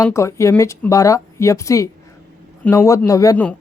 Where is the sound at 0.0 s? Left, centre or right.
Centre.